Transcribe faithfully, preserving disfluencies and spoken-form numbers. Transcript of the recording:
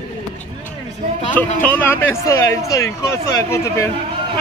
从从那边射来摄影过射来过这边。